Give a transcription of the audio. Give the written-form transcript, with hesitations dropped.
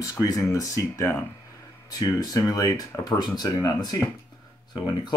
Squeezing the seat down to simulate a person sitting on the seat. So when you close